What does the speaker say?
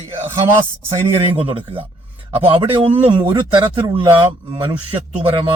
Hamas സൈനികരെയും കൊന്നൊടുക്കുക. അപ്പോൾ അവിടെ ഒന്നും ഒരു തരത്തിലുള്ള മനുഷ്യത്വപരമായ